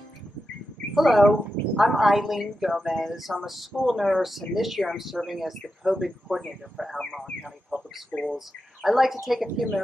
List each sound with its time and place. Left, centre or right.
0.9 s a woman's voice: centre
7.1 s speech: centre
7.7 s a sound: right
8.1 s speech: left
8.8 s a woman's voice: centre